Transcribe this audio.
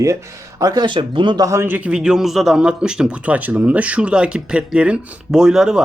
Arkadaşlar, bunu daha önceki videomuzda da anlatmıştım kutu açılımında. Şuradaki petlerin boyları var.